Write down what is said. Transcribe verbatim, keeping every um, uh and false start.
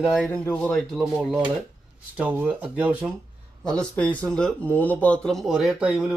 പതിനായിരം രൂപ റേറ്റുള്ള മോഡലാണ് സ്റ്റൗ. അത്യാവശ്യം നല്ല സ്പേസ് ഉണ്ട്. മൂന്ന് പാത്രം ഒരേ ടൈമിൽ.